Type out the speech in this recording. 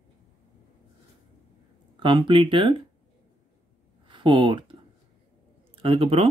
Completed fourth. அதுக்கப்புறம்.